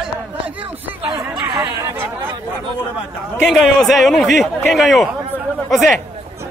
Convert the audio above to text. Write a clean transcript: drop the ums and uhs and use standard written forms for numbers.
Quem ganhou, Zé? Eu não vi. Quem ganhou? Ô, Zé.